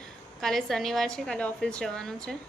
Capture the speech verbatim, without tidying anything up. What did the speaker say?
કાલે શનિવાર છે, કાલે ઓફિસ જવાનું છે.